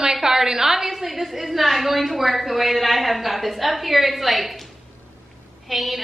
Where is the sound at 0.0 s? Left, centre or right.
Centre.